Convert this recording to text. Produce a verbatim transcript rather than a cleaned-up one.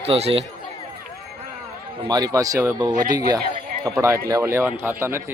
તો છે, મારી પાસે હવે બહુ વધી ગયા કપડાં, એટલે હવે લેવાના થતા નથી.